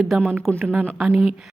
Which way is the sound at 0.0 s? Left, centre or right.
Centre.